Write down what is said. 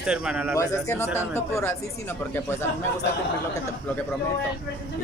Pues Hermana, la verdad, es que no tanto por así, sino porque pues a mí me gusta cumplir lo que prometo.